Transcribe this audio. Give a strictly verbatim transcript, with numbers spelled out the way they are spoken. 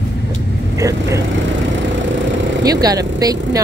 You got a big nose.